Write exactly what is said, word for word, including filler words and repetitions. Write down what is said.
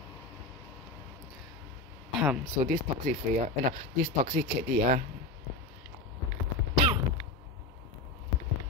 Um, so this toxic Freya, uh, no, this toxic Kitty, uh.